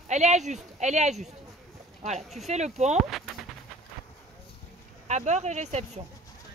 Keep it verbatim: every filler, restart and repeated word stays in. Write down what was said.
Elle est à juste, elle est à juste. Voilà, tu fais le pont. Abord et réception.